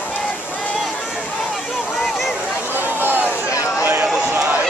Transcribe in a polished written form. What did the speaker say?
Play other side.